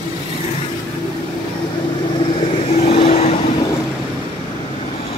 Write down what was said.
(no speech)